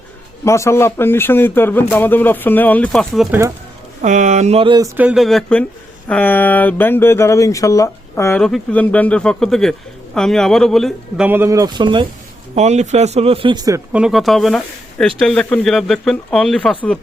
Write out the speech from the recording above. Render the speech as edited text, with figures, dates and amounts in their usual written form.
মাশাল্লাহ, আপনার নিঃসন্দেহে নিতে পারবেন, দামাদামির অপশন নেই, অনলি 5000 টাকা। নরের স্টাইলটা দেখবেন, ব্যান্ড হয়ে দাঁড়াবে ইনশাল্লাহ। রফিক পিজন ব্র্যান্ডের পক্ষ থেকে আমি আবারও বলি, দামাদামির অপশন নাই, অনলি প্রাইস হবে ফিক্সড, কোনো কথা হবে না। স্টাইল দেখবেন, গ্রাফ দেখবেন, অনলি 5000।